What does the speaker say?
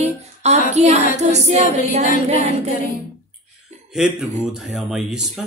आपके हाथों से बलिदान ग्रहण करें। हे प्रभु दयामय ईश्वर।